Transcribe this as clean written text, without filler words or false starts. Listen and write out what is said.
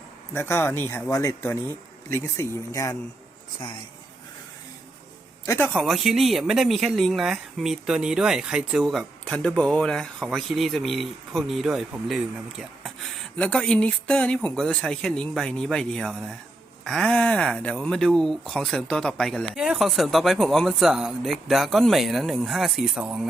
แล้วก็นี่ฮะ Wallet ตัวนี้ลิงก์4เหมือนกัน ใช่ เอ้ยแต่ของวาคิลี่ไม่ได้มีแค่ลิงก์นะ มีตัวนี้ด้วยไคจูกับ Thunderbolt นะ ของวาคิลี่จะมีพวกนี้ด้วยผมลืมนะเมื่อกี้ แล้วก็อินิกสเตอร์นี่ผมก็จะใช้แค่ลิงก์ใบนี้ใบเดียวนะ เดี๋ยวมาดูของเสริมตัวต่อไปกันเลยของเสริมต่อไปผมเอามาจาก deck Dragon Maid นะ1542